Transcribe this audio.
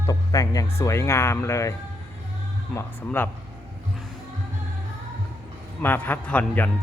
ตกแต่งอย่างสวยงามเลย เหมาะสำหรับ มาพักผ่อนหย่อน